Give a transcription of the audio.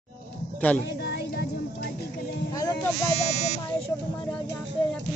चल। गाइस, आज हम पार्टी कर रहे हैं। हेलो तो गाइस, आज हमारे छोटू महाराज यहाँ पे।